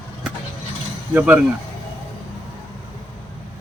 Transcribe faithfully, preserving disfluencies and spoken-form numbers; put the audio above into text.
இங்கே பாருங்க.